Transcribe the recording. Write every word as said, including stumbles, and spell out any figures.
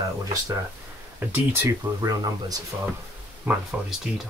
Or just a, a d tuple of real numbers if our manifold is d.